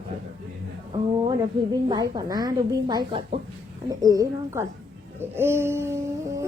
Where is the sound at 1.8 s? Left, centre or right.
Centre.